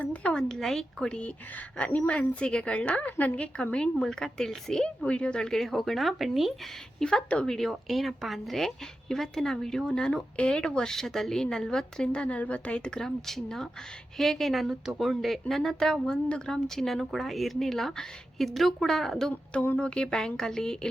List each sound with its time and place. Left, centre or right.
0.0 s a woman's voice: left
0.3 s speech: centre
1.0 s a woman's voice: centre
5.0 s a woman's voice: left; by 6.5 s centre
7.0 s speech: centre
7.5 s speech: centre; by 13.0 s left
13.0 s a woman's voice: centre
19.8 s speech: centre